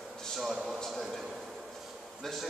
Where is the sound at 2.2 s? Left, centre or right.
Centre.